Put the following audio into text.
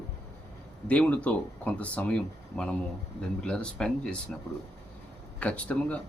దేవునితో కొంత సమయం మనము దాని బిడ్డలారా స్పెండ్ చేసినప్పుడు ఖచ్చితంగా.